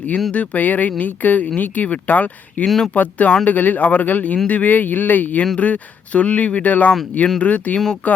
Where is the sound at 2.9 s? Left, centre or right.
Left.